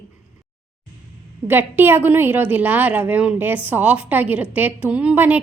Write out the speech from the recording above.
ಗಟ್ಟಿಯಾಗೂ ಇರೋದಿಲ್ಲ ರವೆ ಉಂಡೆ, ಸಾಫ್ಟಾಗಿರುತ್ತೆ, ತುಂಬಾ.